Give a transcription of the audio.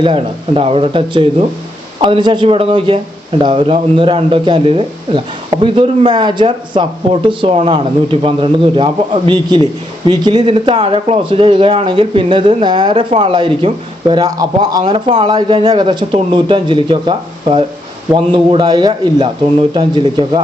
ാണ് കണ്ടോ, അവിടെ ടച്ച് ചെയ്തു. അതിനുശേഷം ഇവിടെ നോക്കിയാൽ കണ്ടോ, ഒരു ഒന്ന് രണ്ടോ ക്യാൻഡിൽ ഇല്ല. അപ്പോൾ ഇതൊരു മേജർ സപ്പോർട്ട് സോണാണ് 112 100. അപ്പോൾ വീക്കിലി ഇതിന് താഴെ ക്ലോസ് ചെയ്യുകയാണെങ്കിൽ പിന്നെ ഇത് നേരെ ഫാളായിരിക്കും വരാം. അപ്പോൾ അങ്ങനെ ഫാളായി കഴിഞ്ഞാൽ ഏകദേശം 95-ലേക്കൊക്കെ വന്നുകൂടായിക ഇല്ല, 95-ലേക്കൊക്കെ.